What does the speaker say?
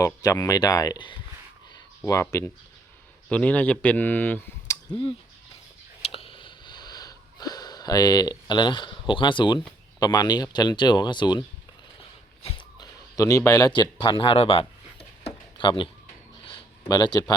อกจำไม่ได้ ว่าเป็น ตัวนี้น่าจะเป็น ไออะไรนะ650 ประมาณนี้ครับ Challenger 650 ตัวนี้ใบละ7,500 บาท ครับนี่ ใบละ